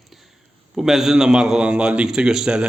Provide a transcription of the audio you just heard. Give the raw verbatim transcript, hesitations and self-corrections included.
Bu mənzillə maraqlananlar linkdə göstərilən.